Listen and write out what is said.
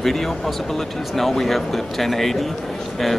Video possibilities. Now we have the 1080.